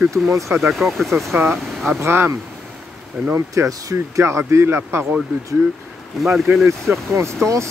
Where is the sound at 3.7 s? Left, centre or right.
Right.